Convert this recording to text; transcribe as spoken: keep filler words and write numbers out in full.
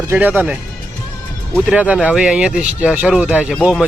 ચડ્યા હતા ને ઉતર્યા હતા ને, હવે અહીંયાથી શરૂ થાય છે. બહુ મજા.